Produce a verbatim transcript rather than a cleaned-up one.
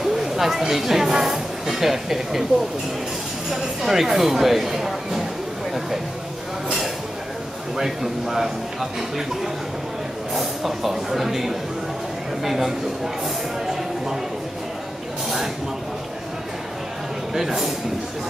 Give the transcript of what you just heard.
Nice to meet you. Very cool wave. Okay. Away from um, us and clean people. Oh, what a mean, what a mean uncle. Uncle. Man, uncle. Very nice.